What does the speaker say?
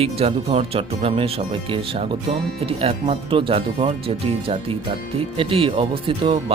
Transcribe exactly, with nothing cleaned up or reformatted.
জাদুঘর চট্টগ্রামে সবাইকে স্বাগতম। এটি একমাত্র জাদুঘর যেটি জাতিতাত্ত্বিক। এটি অবস্থিত।